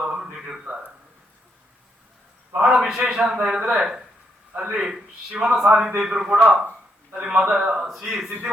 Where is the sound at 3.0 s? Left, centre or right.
Centre.